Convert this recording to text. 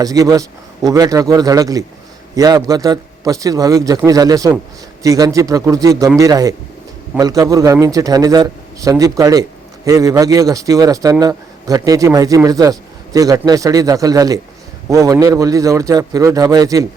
खाजगी बस उभ्या ट्रकवर धडकली. या अपघातात 35 भाविक जखमी झाले असून तिघांची प्रकृती गंभीर आहे. मलकापूर ग्रामीणचे ठाणेदार संदीप काळे हे विभागीय गस्तीवर असताना घटनेची माहिती मिळताच ते घटनास्थळी दाखल झाले व वडनेर बोलदीजवळच्या फिरोज ढाबा येथील.